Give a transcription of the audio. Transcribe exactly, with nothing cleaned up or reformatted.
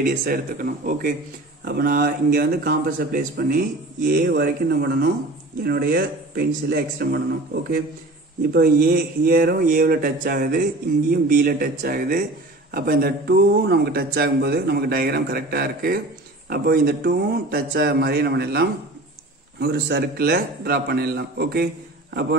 ரேடியஸாக எடுத்துக்கணும். ஓகே, அப்போ நான் இங்கே வந்து காம்பஸை ப்ளேஸ் பண்ணி ஏ வரைக்கும் என்ன பண்ணணும், என்னுடைய பென்சிலை எக்ஸ்டெண்ட் பண்ணணும். ஓகே, இப்போ ஏ ஹியரும் ஏவில் டச் ஆகுது, இங்கேயும் பியில் டச் ஆகுது. அப்போ இந்த டூவும் நமக்கு டச் ஆகும்போது நமக்கு டயக்ராம் கரெக்டாக இருக்குது. அப்போ இந்த டூவும் டச் ஆகிற மாதிரி என்ன பண்ணிடலாம், ஒரு சர்க்கிளை ட்ரா பண்ணிடலாம். ஓகே, அப்போ.